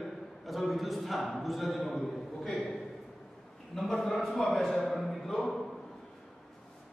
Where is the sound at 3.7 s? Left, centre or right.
Centre.